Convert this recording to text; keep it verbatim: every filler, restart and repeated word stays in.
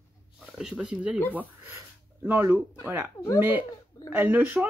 Je sais pas si vous allez voir. Dans l'eau, voilà. Mais elle ne change.